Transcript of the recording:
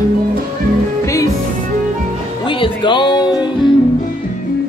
Peace. We is gone.